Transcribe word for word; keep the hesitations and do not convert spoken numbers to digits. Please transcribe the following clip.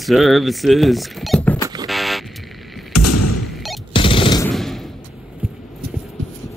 Services.